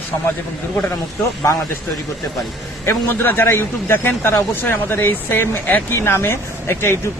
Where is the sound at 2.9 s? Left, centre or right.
Left.